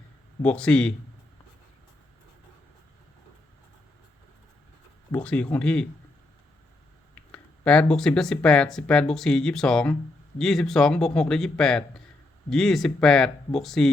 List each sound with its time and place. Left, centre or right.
0.4 s speech: centre
5.1 s speech: centre
7.3 s speech: centre